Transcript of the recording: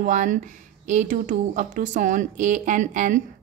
1, a22 up to so on, ann.